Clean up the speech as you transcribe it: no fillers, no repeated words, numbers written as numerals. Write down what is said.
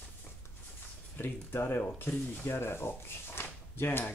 Riddare och krigare och jägare.